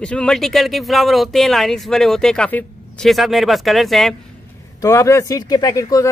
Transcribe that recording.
इसमें multi colour के flower होते हैं, लाइनिंग्स वाले होते हैं, काफ़ी 6-7 मेरे पास कलर्स हैं। तो आप सीड के पैकेट को।